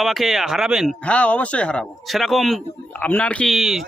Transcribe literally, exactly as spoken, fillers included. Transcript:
বাবাকে হারাবেন? হ্যাঁ, অবশ্যই হারাবো। সেরকম আপনার কি?